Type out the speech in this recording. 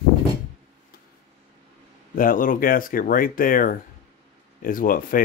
That little gasket right there is what failed.